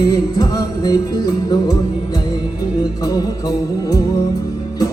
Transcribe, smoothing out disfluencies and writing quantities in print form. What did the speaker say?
กทางให้พื้นโดนใหญ่คือเขาเขาห่วง